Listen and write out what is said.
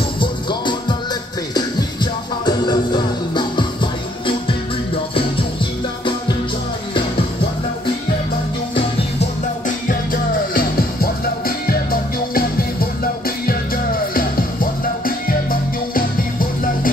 Gonna left me, me can't understand. Bind you the ring, put you in a mansion. Run away, man, you want me run away, girl. Run away, man, you want me run away, girl. Run away, man, you want me run away.